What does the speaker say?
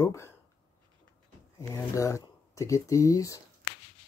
And to get these,